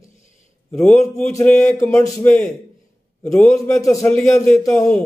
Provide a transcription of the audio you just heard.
रोज़ पूछ रहे हैं कमेंट्स में, रोज़ मैं तसल्लियाँ देता हूँ।